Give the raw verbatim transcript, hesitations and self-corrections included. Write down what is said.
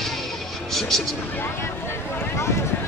Succes.